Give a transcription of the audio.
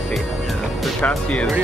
Yeah. The chassis is.